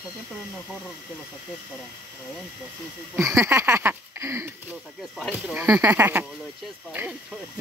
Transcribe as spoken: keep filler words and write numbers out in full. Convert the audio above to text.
Saqué, pero es mejor que lo saques para, para adentro, así, sí, porque lo saques para adentro, vamos, lo, lo eches para adentro.